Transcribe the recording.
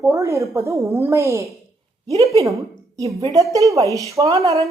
பொருள் இருப்பது உண்மையே. இருப்பினும் இவ்விடத்தில் வைஸ்வானரன்.